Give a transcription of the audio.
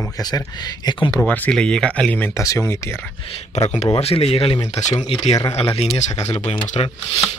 Que hacer es comprobar si le llega alimentación y tierra. Para comprobar si le llega alimentación y tierra a las líneas, acá se lo voy a mostrar.